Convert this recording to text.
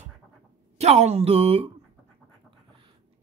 42.